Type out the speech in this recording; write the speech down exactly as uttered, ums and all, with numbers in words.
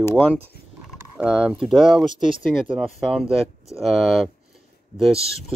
Want. Um, today I was testing it and I found that uh, this